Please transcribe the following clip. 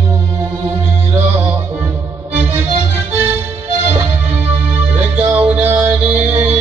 راحوا رجعونا.